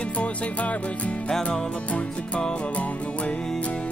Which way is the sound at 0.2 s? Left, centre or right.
Left.